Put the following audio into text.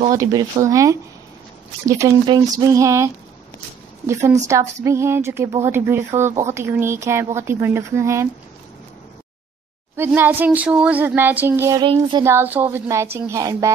बहुत ही ब्यूटीफुल हैं। Different prints भी हैं, डिफरेंट स्टफ्स भी हैं जो कि बहुत ही ब्यूटीफुल, बहुत ही यूनिक हैं, बहुत ही वंडरफुल हैं। With matching shoes, with matching earrings and also with matching handbag.